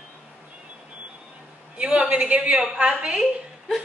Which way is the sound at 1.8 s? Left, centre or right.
Right.